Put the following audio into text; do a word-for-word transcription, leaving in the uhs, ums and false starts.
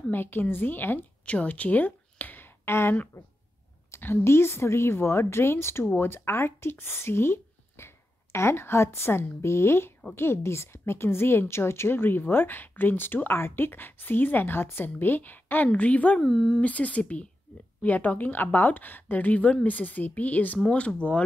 Mackenzie and Churchill, and this river drains towards Arctic Sea and Hudson Bay. Okay, this Mackenzie and Churchill River drains to Arctic Seas and Hudson Bay. And River Mississippi, we are talking about the river Mississippi, is most